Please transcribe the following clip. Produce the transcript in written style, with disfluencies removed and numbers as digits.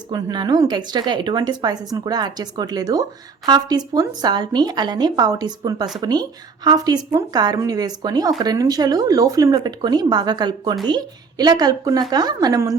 చేసుకుంటున్నాను. ఇంకా ఎక్స్ట్రాగా ఎటువంటి స్పైసెస్ని కూడా యాడ్ చేసుకోవట్లేదు. Half tea spoon సాల్ట్ని, అలానే పావు టీ స్పూన్ పసుపుని, half tea spoon కారంని వేసుకొని ఒక 2 నిమిషాలు లో ఫ్లేమ్లో పెట్టుకొని బాగా కలుపుకోండి. ఇలా కలుపుకున్నాక మనం ముందు